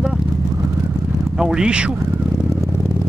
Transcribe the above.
É um lixo.